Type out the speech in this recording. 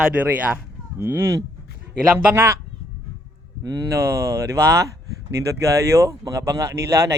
Dire ah. Ilang banga. No, di ba? Nindot kayo, mga banga nila na.